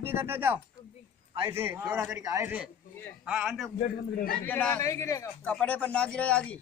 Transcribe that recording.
भी करते जाओ ऐसे थोड़ा करके ऐसे। हाँ, अंदर कपड़े पर ना गिरे आगे।